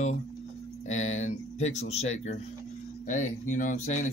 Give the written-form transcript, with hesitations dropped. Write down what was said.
And Pixel Shaker. Hey, you know what I'm saying?